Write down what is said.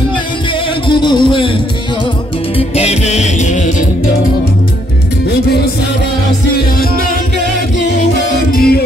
Ugwu Abasi anamde ke uwem mi.